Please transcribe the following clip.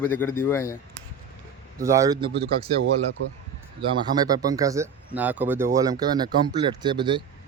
બધી ગળદી હોય અહીંયા. તો જો આવી રીતનું બધું કાંક છે હોલ આખો. જો આમાં સામે પણ પંખા છે ને આખો બધો હોલ એમ કહેવાય ને કમ્પ્લીટ છે બધો.